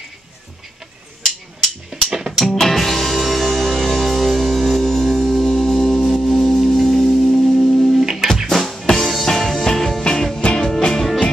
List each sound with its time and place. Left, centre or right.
1.9 s music: centre
2.4 s music: centre
7.2 s music: centre
8.0 s music: centre
8.5 s music: centre
10.4 s music: left
11.0 s music: centre